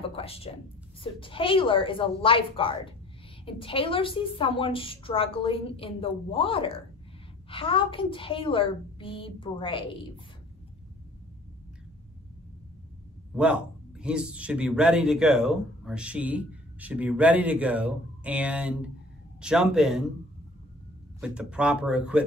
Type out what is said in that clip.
A question. So Taylor is a lifeguard, and Taylor sees someone struggling in the water. How can Taylor be brave? Well, he should be ready to go, or she should be ready to go and jump in with the proper equipment.